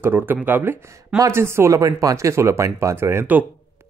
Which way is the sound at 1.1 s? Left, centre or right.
Right.